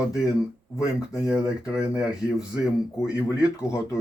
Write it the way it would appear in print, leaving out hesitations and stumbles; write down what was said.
Годин вимкнення електроенергії взимку і влітку.